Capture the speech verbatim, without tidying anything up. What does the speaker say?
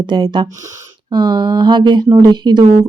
ಆಯಿತಾ. ಹಾಗೆ ನೋಡಿ ಇದು.